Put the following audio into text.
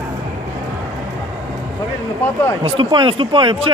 Савелий, нападай. Наступай, наступай,